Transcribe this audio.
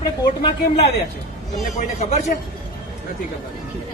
આપણે કોર્ટમાં કેમ લાવ્યા છે? તમને કોઈને ખબર છે? નથી ખબર.